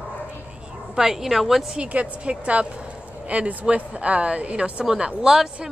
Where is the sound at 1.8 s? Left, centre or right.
Right.